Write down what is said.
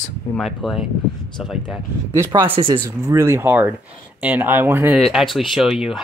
We might play, stuff like that. This process is really hard, and I wanted to actually show you.